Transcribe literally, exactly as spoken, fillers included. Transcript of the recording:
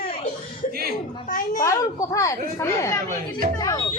পারুল কোথায়? তুই সামনে।